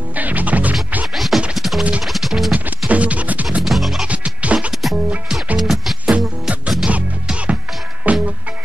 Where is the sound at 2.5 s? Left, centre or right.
Right.